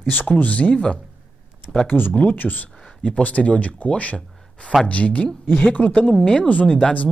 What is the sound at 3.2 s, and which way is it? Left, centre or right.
Speech, left.